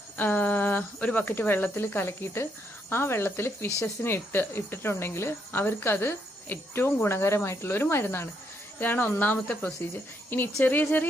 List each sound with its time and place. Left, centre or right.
0.2 s speech: left